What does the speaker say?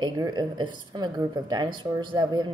It's from a group of dinosaurs that we have